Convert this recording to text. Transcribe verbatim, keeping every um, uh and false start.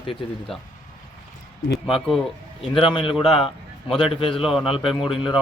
తీర్చిదిద్దుతాం. మాకు ఇందిరమ్మ ఇల్లు కూడా మొదటి ఫేజ్లో నలభై మూడు ఇండ్లు.